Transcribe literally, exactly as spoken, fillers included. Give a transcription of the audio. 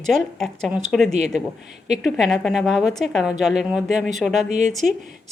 জল এক চামচ করে দিয়ে দেবো। একটু ফেনা ফেনা ভাব হচ্ছে, কারণ জলের মধ্যে আমি সোডা দিয়েছি।